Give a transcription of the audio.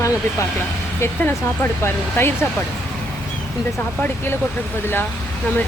வாங்க போய் பார்க்கலாம். எத்தனை சாப்பாடு பாருங்கள், தயிர் சாப்பாடு. இந்த சாப்பாடு கீழே கொட்டுறதுக்கு பதிலாக நம்ம